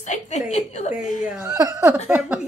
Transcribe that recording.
Then we